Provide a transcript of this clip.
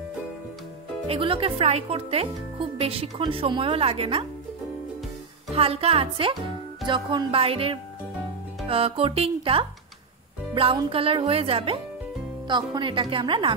এগুলোকে ফ্রাই করতে খুব বেশিক্ষণ সময়ও লাগে না। হালকা আছে, যখন বাইরের কোটিংটা ব্রাউন কালার হয়ে যাবে তখন এটাকে আমরা নামিয়ে।